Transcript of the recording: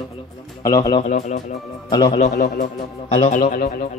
Halo, halo, halo, halo, halo, halo, halo, halo, halo.